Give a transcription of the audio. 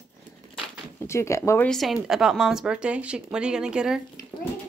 Did you get? What were you saying about Mom's birthday? What are you going to get her? We're going to